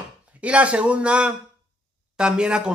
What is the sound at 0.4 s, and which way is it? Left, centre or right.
A man's voice, centre.